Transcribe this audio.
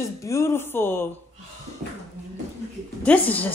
It's beautiful. This is just